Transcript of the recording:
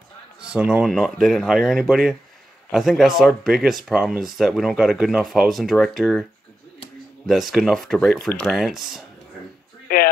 So no, they didn't hire anybody. I think that's our biggest problem is that we don't got a good enough housing director that's good enough to write for grants. Yeah.